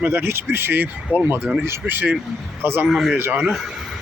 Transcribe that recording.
Hiçbir şeyin olmadığını, hiçbir şeyin kazanılamayacağını.